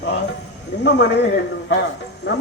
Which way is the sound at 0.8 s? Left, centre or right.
Left.